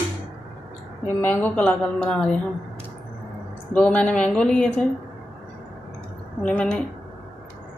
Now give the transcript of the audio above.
ये मैंगो कलाकंद बना रहे हैं हम। दो मैंने मैंगो लिए थे, उन्हें मैंने।